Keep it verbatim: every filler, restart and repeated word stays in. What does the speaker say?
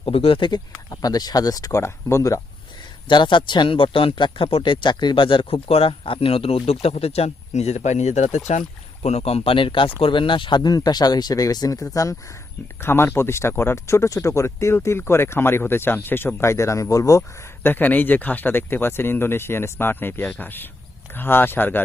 অভিজ্ঞতা থেকে আপনাদের সাজেস্ট করা। বন্ধুরা, যারা চাচ্ছেন বর্তমান প্রেক্ষাপটে চাকরির বাজার খুব করা, আপনি নতুন উদ্যোক্তা হতে চান, নিজের পায়ে নিজে দাঁড়াতে চান, কোনো কোম্পানির কাজ করবেন না, স্বাধীন পেশা হিসেবে বেছে নিতে চান, খামার প্রতিষ্ঠা করার, ছোট ছোট করে তিল তিল করে খামারি হতে চান, সেসব ভাইদের আমি বলবো, দেখেন এই যে ঘাসটা দেখতে পাচ্ছেন, ইন্দোনেশিয়ান স্মার্ট নেপিয়ার ঘাস, ঘাস আর ঘাস।